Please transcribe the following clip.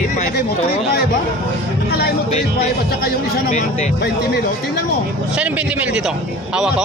Ilagay mo, 3.5 ba? Akalain mo 3.5 at saka yung isa naman, 20. 20 mil. Oh. Tingnan mo. Saan yung 20 mil dito? Hawak ko?